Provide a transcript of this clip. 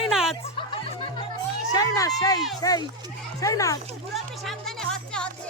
নাচ, সেই নাচ, সেই সেই সেই নাচ। সাবধানে হচ্ছে হচ্ছে।